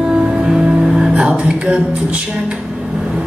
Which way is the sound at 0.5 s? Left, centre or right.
Centre.